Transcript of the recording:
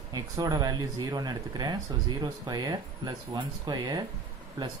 எக்ஸோட வேல்யூ 0ன்னு எடுத்துக்கிறேன். So 0 square plus 1 square plus.